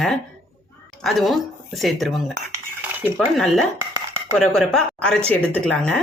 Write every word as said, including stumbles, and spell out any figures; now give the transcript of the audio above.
அதுவும் சேர்த்துருவோங்க. இப்போ நல்லா கொர கொரப்பாக அரைச்சி எடுத்துக்கலாங்க.